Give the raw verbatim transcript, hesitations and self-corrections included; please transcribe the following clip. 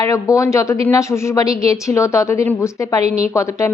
আর বোন যতদিন না শ্বশুরবাড়ি গেছিল ততদিন বুঝতে পারিনি কতটা।